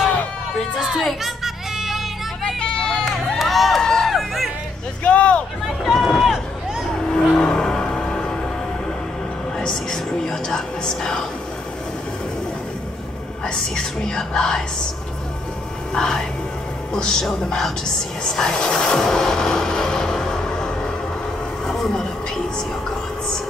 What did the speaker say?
Princess Twigs. Let's go! I see through your darkness now. I see through your lies. I will show them how to see as I do. I will not appease your gods.